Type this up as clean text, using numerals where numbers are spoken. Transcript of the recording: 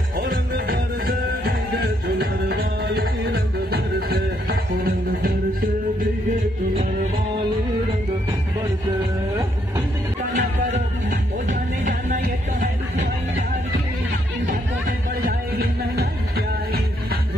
ओ रंग बरसे भीगे चुनर वाली रंग बरसे, ओ रंग बरसे भीगे चुनर वाली रंग बरसे। ना करो ओ जाने जाना ये तो है रुसवाई प्यार की, इन बातों से बढ़ जाएगी महंगाई प्यार की।